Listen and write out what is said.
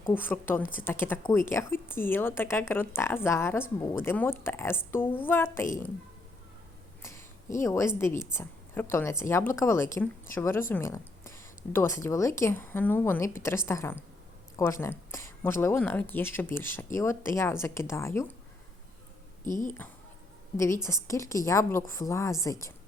Таку фруктовницю, так і таку, як я хотіла, така крута. Зараз будемо тестувати. І ось дивіться, фруктовниця, яблука великі, щоб ви розуміли. Досить великі, ну вони під 300 грам кожне. Можливо, навіть є що більше. І от я закидаю, і дивіться, скільки яблук влазить.